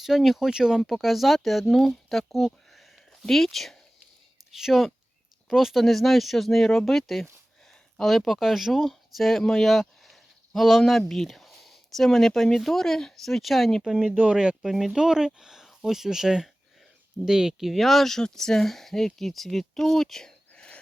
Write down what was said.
Сьогодні хочу вам показати одну таку річ, що просто не знаю, що з нею робити, але покажу, це моя головна біль. Це в мене помідори, звичайні помідори, як помідори. Ось уже деякі в'яжуться, деякі цвітуть.